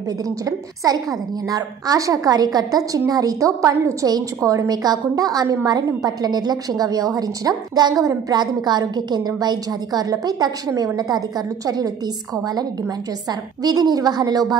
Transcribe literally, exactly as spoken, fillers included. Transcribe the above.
బెదిరించడం సరికాదని అన్నారు. ఆశా కార్యకర్త చిన్నారితో పనులు చేయించుకోవడమే కాకుండా ఆమె మరణం పట్ల నిర్లక్ష్యంగా వ్యవహరించడం గంగవరం ప్రాథమిక ఆరోగ్య కేంద్రం వైద్యాధికారులపై తక్షణమే ఉన్నతాధికారులు చర్యలు తీసుకోవాలని డిమాండ్ చేశారు. విధి నిర్వహణలో.